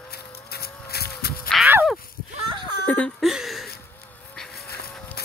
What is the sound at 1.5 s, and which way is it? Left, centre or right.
Whip, centre.